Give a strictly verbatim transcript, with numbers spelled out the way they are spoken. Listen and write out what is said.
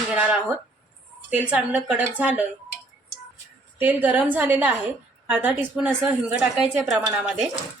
घेणार आहोत. तेल चांगलं कडक झालं, तेल गरम झालेलं आहे. अर्धा टीस्पून असं हिंग टाकायचं आहे प्रमाणामध्ये.